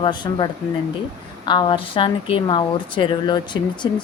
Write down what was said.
వర్షం పడుతుందండి. ఆ వర్షానికి మా ఊరు చెరువులో చిన్న చిన్న.